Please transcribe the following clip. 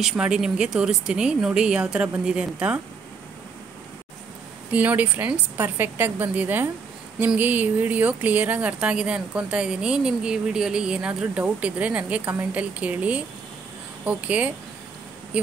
ಮಾಡಿ ನಿಮಗೆ ತೋರಿಸ್ತೀನಿ ನೋಡಿ ಯಾವ ಥರ ಬಂದಿದೆ ಅಂತ. ಇಲ್ಲಿ ನೋಡಿ ಫ್ರೆಂಡ್ಸ್, ಪರ್ಫೆಕ್ಟಾಗಿ ಬಂದಿದೆ. ನಿಮಗೆ ಈ ವಿಡಿಯೋ ಕ್ಲಿಯರಾಗಿ ಅರ್ಥ ಆಗಿದೆ ಅನ್ಕೊತಾ ಇದ್ದೀನಿ. ನಿಮಗೆ ಈ ವಿಡಿಯೋಲಿ ಏನಾದರೂ ಡೌಟ್ ಇದ್ದರೆ ನನಗೆ ಕಮೆಂಟಲ್ಲಿ ಕೇಳಿ. ಓಕೆ.